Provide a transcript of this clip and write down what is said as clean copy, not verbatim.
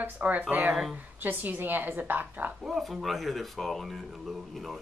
Or if they're just using it as a backdrop? Well, from what I hear, they're following it a little, you know,